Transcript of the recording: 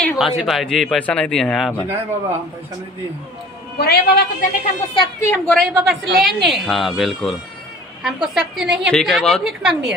हाँ सिपाही जी, पैसा नहीं दिए हैं आप? नहीं बाबा, हम पैसा नहीं दिए हैं। गोरैया बाबा को देने का हमको शक्ति, हम गोरैया बाबा से लेंगे। हाँ बिल्कुल, हमको शक्ति नहीं है, ठीक है, बहुत भीख मांगनी।